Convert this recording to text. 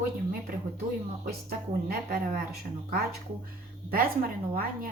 Сьогодні ми приготуємо ось таку неперевершену качку без маринування.